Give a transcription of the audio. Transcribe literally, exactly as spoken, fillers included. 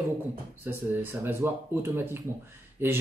vos comptes. Ça, ça, ça va se voir automatiquement. Et